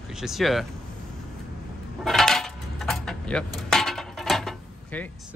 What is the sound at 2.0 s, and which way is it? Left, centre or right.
Keys jangling, centre.